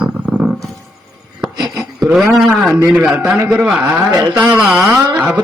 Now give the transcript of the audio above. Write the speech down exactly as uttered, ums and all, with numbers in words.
గురువా, నేను వెళ్తాను గురువా. వెళ్తావా?